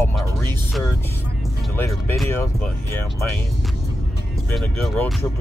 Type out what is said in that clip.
My research in the later videos, but yeah, man, it's been a good road trip.